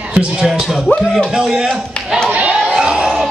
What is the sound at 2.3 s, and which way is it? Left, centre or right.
Music, right.